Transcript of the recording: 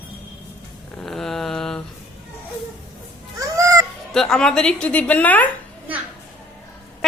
তো আমাদের একটু দিবেন না? না।